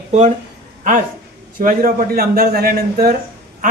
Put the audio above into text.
पण आज शिवाजीराव पाटील आमदार झाल्यानंतर.